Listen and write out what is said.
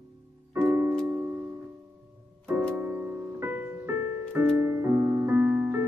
(no speech)